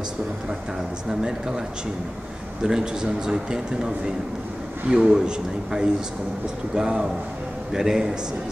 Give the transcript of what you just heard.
Foram tratadas na América Latina durante os anos 80 e 90 e hoje, né, em países como Portugal, Grécia.